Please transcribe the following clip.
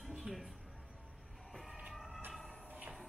Here.